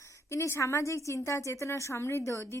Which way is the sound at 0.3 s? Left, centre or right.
Left.